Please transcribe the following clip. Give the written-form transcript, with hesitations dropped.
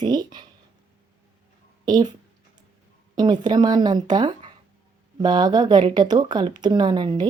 ఈ మిశ్రమాన్నంతా బాగా గరిటెతో కలుపుతున్నానండి.